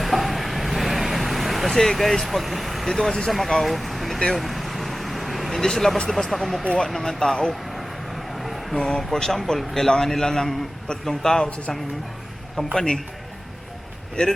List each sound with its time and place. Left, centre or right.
0.0 s vehicle: centre
2.8 s a man's voice: centre
3.6 s vehicle: centre
6.1 s a man's voice: centre
6.7 s a man's voice: centre
8.4 s a sound: centre
8.7 s a man's voice: centre
12.7 s a man's voice: centre